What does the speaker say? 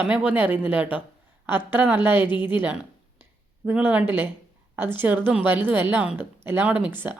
സമയം പോകുന്നേ അറിയുന്നില്ല കേട്ടോ, അത്ര നല്ല രീതിയിലാണ്. നിങ്ങൾ കണ്ടില്ലേ, അത് ചെറുതും വലുതും എല്ലാം ഉണ്ട്, എല്ലാം കൂടെ മിക്സാണ്.